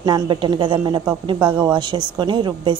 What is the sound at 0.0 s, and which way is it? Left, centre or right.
A woman's voice, centre.